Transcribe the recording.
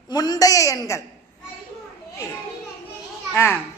முந்தைய எண்கள். ஆ.